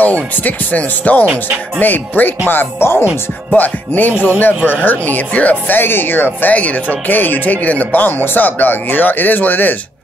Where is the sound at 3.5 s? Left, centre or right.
Left.